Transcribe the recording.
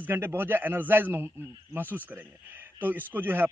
घंटे बहुत ज़्यादा एनर्जाइज महसूस करेंगे। तो इसको जो है।